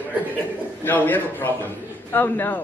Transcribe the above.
No, we have a problem. Oh no.